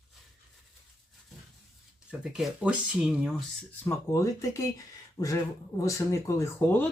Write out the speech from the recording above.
Це таке осінньо смаколик такий, вже восени, коли холодно.